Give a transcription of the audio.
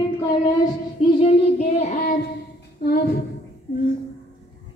Colors. Usually they are of.